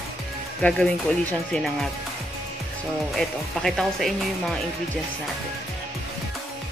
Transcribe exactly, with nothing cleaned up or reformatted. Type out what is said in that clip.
Gagawin ko ulit siyang sinangag. So, eto, pakita ko sa inyo yung mga ingredients natin.